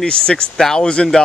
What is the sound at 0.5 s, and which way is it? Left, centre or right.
Speech, centre.